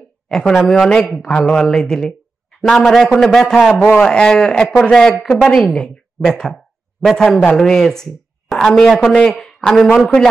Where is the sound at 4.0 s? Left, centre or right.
Centre.